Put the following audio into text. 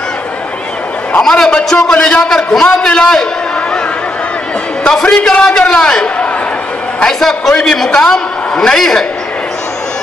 हमारे बच्चों को ले जाकर घुमा के लाए, तफरी करा कर लाए, ऐसा कोई भी मुकाम नहीं है।